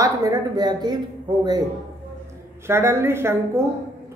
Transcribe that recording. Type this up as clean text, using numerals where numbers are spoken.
7 minute व्यतीत हो गए। Suddenly Shanku.